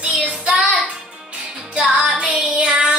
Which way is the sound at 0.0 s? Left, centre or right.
Right.